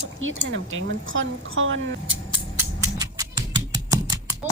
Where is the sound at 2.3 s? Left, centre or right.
Centre.